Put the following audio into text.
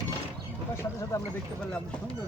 ঢোকার সাথে সাথে আমরা দেখতে পেলাম সুন্দর।